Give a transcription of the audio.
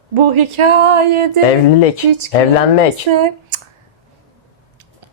Bu hikayede Evlilik, hiç evlenmek. kimse.